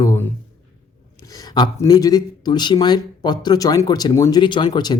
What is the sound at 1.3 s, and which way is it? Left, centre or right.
Speech, centre.